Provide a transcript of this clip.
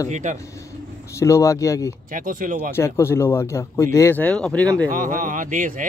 Heater. Slovakia की। Czechoslovakia. Czechoslovakia कोई देश है, अफ्रीकन देश है। हाँ, देश है।